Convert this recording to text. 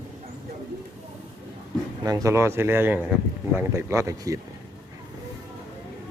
นั่งสลอเซเลียอย่างนะครับนั่งแต่รอแต่ขีด